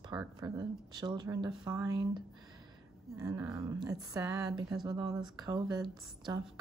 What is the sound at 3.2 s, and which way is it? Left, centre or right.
Speech, centre.